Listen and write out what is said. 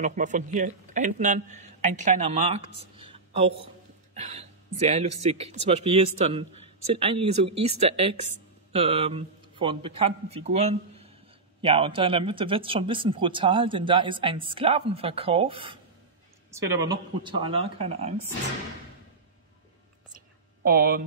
Nochmal von hier hinten an, ein kleiner Markt, auch sehr lustig. Zum Beispiel hier sind einige so Easter Eggs von bekannten Figuren. Ja, und da in der Mitte wird es schon ein bisschen brutal, denn da ist ein Sklavenverkauf. Es wird aber noch brutaler, keine Angst. Und